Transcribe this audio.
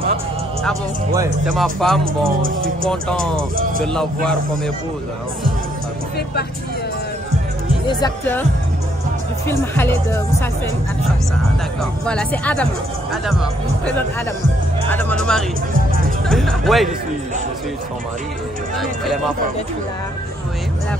Ah bon? Ouais, c'est ma femme. Bon, je suis content de l'avoir comme épouse, hein. Je fais partie des acteurs du film Halé de Moussa Sène. Ça, d'accord. Voilà, c'est Adama. Adama. Je vous présente Adama. Adama le mari. Ouais, je suis son mari et elle est ma femme. D'être là. Oui. Voilà.